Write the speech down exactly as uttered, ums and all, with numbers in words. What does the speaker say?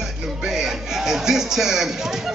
Platinum band, and this time.